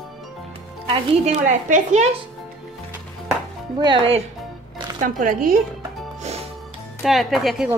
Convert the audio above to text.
Aquí tengo las especias. Voy a ver, están por aquí. Todas las especias que he comprado.